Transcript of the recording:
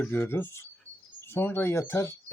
Bölüyoruz. Sonra yatar.